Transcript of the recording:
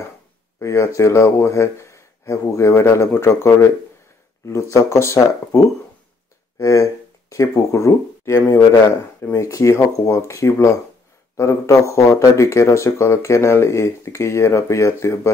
ပယီၤသုးလၢအအိၣ်ဟဲဟူးဂဲၤဝဲဒၣ်လၢမုၢ်တြီၢ်ကီၢ်ရ့ၣ် လူၢ်သီကီၢ်ဆၣ်အပူၤ ဖဲခ့ပူၤကရူၢ် တမ့ၢ်ဝဲဒၣ် တမ့ၢ်ခံဟီၣ်ကဝီၤခံဘျီ ဒီးတကတီၢ်ဃီတၢ်ဒုးကဲထီၣ်စ့ၢ်ကီးလၢ KNLA သုးက့ 5 ဒီးပယီၤသုးအဘၢ